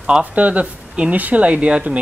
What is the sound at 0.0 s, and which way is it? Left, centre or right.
Speech, right.